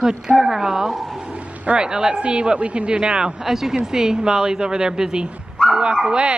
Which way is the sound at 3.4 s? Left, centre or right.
Centre.